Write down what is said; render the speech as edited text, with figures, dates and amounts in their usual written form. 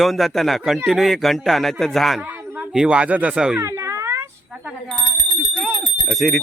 घेऊन जाताना कंटिन्यू एक घंटा नाही तर झान ही वाजत असावी असे.